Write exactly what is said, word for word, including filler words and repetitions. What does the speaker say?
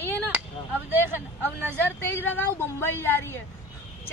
है ना। अब देख, अब नजर तेज लगाओ, बम्बई जा रही है।